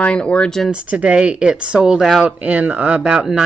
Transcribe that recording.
Origins today. It sold out in about